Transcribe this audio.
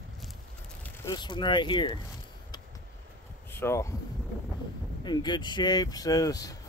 This one right here. So, in good shape, says